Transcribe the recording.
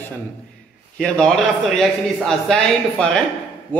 Here the order of the reaction is assigned for a